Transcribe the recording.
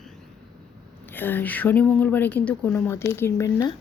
শনি মঙ্গলবারে কিন্তু কোনো মতেই কিনবেন না।